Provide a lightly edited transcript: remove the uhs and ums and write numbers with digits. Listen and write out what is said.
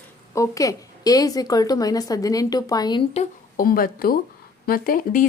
Okay, A is equal to -18.9 ಮತ್ತು D.